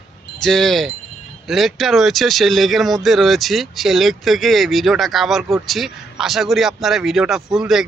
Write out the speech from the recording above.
যে লেকটা রয়েছে সেই লেকের মধ্যে রয়েছি, সেই লেক থেকে এই ভিডিওটা কাভার করছি। আশা করি আপনারা ভিডিওটা ফুল দেখবেন।